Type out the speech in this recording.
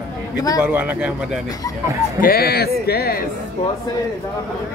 Itu baru anaknya Ahmad Dhani. Guys, guys.